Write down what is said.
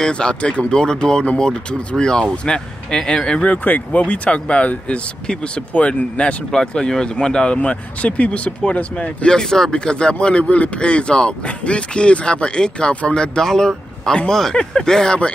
I take them door to door no more than 2 to 3 hours. Now, and real quick, what we talk about is people supporting National Block Club University, $1 a month. Should people support us, man? Yes, sir, because that money really pays off. These kids have an income from that dollar a month. They have an